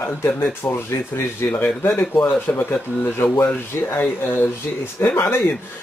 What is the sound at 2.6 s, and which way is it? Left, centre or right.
Speech, left.